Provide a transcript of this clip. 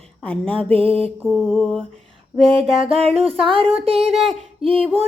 ಅನ್ನಬೇಕು. ವೇದಗಳು ಸಾರುತ್ತಿವೆ ಇವು.